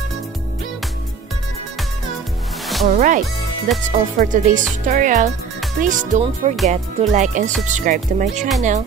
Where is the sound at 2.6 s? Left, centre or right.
Centre.